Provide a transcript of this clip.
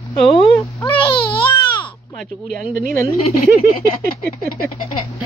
Oh. Macho kuliang daninan.